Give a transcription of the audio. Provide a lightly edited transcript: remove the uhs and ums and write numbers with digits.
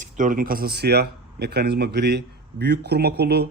4'ün kasası siyah, mekanizma gri, büyük kurma kolu.